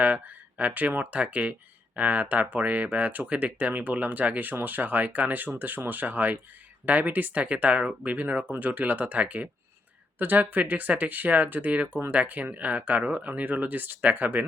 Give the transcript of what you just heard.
Tremor থাকে, তারপরে চোখে দেখতে আমি বললাম যে আগে সমস্যা হয়, কানে শুনতে সমস্যা হয়, ডায়াবেটিস থাকে, তার বিভিন্ন রকম জটিলতা থাকে। তো যাই হোক, ফ্রেডরিক্স অ্যাটেক্সিয়া যদি এরকম দেখেন কারো, নিউরোলজিস্ট দেখাবেন।